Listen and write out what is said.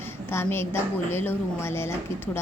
तर आम्ही एकदा बोललेलो रूमवाल्याला की थोडा.